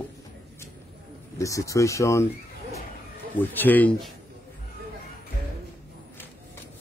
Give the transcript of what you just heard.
The situation will change.